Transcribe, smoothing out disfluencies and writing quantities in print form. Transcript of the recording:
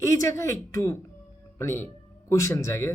এই জায়গায় একটু মানে কোয়েশ্চেন জাগে।